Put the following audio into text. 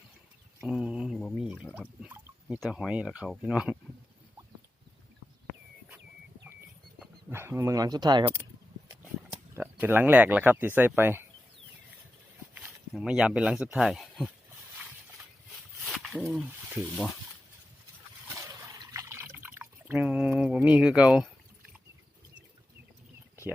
บ่มีอีกแล้วครับ มีแต่หอยละเขาพี่น้อง มาเบิ่งหลังสุดท้ายครับ ก็เป็นหลังแรกแหละครับที่ใส่ไป ยังมายามเป็นหลังสุดท้าย ถืกบ่ บ่มีคือเก่า